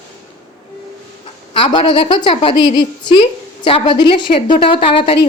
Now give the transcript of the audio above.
আবারও দেখো চাপা দিয়ে দিচ্ছি। চাপা দিলে সেদ্ধটাও তাড়াতাড়ি।